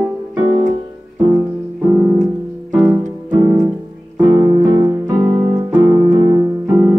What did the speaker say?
(no speech)